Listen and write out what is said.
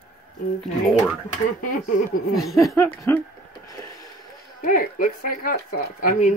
Okay. Lord. Hey, looks like hot sauce. I mean,